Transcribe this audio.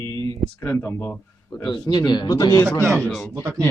Skrętom, bo Nie, Bo to nie jest tak nie jest, bo tak nie.